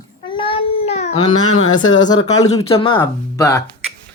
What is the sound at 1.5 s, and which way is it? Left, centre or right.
Speech, left.